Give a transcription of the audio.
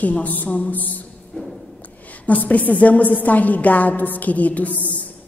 Quem nós somos. Nós precisamos estar ligados, queridos.